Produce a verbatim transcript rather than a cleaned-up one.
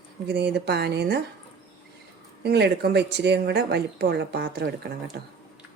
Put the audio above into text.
നമുക്കിത് ഇത് പാനേന്ന് നിങ്ങൾ എടുക്കുമ്പോൾ ഇച്ചിരിയും കൂടെ വലിപ്പമുള്ള പാത്രം എടുക്കണം കേട്ടോ.